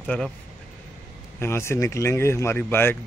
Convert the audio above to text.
तरफ यहाँ से निकलेंगे। हमारी बाइक।